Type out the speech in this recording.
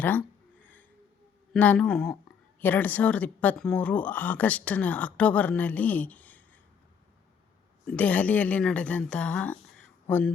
ನಾನು 2023 ಅಕ್ಟೋಬರ್ನಲ್ಲಿ ದೆಹಲಿಯಲ್ಲಿ ನಡೆದಂತಹ ಒಂದು.